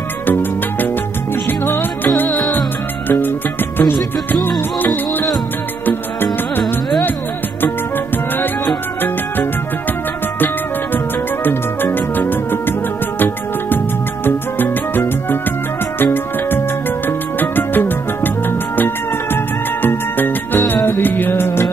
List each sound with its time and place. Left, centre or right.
0.3 s music: left
8.4 s music: left
11.4 s music: left
19.3 s music: left